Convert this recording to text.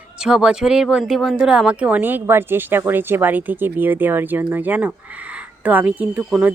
6 বছরের মধ্যে বন্ধুরা আমাকে অনেকবার চেষ্টা করেছে বাড়ি থেকে বিয়ে দেওয়ার জন্য, জানো তো। আমি কিন্তু কোনো